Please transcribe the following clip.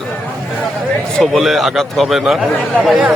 সবলে আঘাত হবে না।